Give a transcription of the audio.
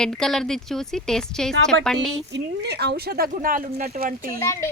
Red కలర్ది చూసి taste చేసి చెప్పండి. ఇన్ని ఔషధ గుణాలు ఉన్నటువంటి.